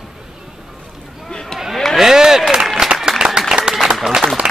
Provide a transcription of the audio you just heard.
Hit!